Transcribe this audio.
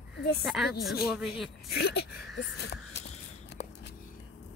This The ants swarming it. This.